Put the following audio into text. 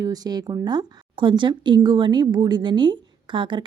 Use చేయకుండా కొంచెం ఇంగువని బూడిదని కాకరకాయ.